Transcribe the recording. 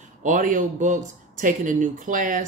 Audio books, taking a new class.